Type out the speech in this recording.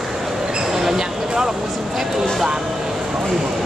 Nên là nhận mấy cái đó là cũng xin phép liên đoàn.